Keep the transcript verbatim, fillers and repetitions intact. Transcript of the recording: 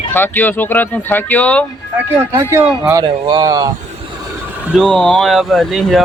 થાક્યો છોકરા, તું થાક્યો? થાક્યો, થાક્યો. અરે વાહ, જો હવે લીહરા.